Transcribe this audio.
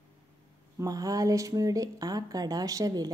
മഹാലക്ഷ്മിയുടെ ആ കടാക്ഷ.